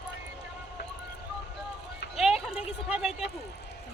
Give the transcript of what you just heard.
এখান থেকে কিছু খাইবাই দেখু।